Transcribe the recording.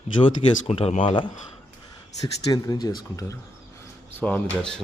జ్యోతికి వేసుకుంటారు మాల, 16th నుంచి వేసుకుంటారు. స్వామి దర్శనం.